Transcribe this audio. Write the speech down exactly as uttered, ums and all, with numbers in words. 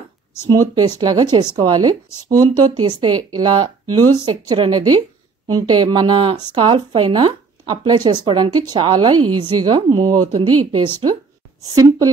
Smooth paste లాగా చేసుకోవాలి. స్పూన్తో తీస్తే ఇలా లూజ్ టెక్స్చర్ అనేది ఉంటే మన స్కాల్ప్ పైన అప్లై చేసుకోవడానికి చాలా ఈజీగా మూవ్ అవుతుంది ఈ పేస్ట్. సింపుల్.